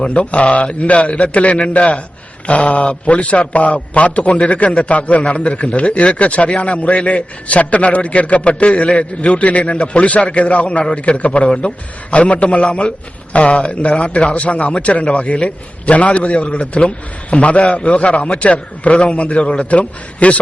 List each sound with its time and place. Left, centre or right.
0.1 s a man's voice: left
2.7 s a man's voice: left